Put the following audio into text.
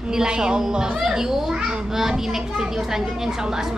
Di lain video, di next video selanjutnya insya Allah Asma.